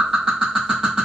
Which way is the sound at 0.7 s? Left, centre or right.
Centre.